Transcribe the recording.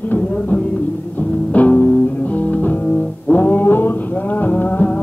You help me? Oh, child.